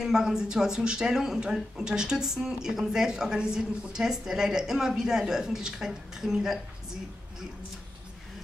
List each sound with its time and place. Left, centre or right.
0.0 s speech: centre